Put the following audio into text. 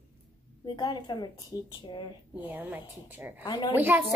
We got it from a teacher. Yeah, my teacher. I know we have.